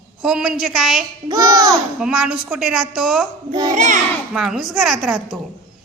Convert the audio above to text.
Home म्हणजे काय? घर. मग माणूस कुठे राहतो? घरात. माणूस घरात राहतो.